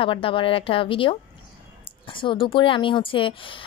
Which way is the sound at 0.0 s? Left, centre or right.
Left.